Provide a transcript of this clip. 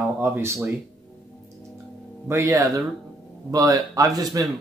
Obviously. But yeah, but I've just been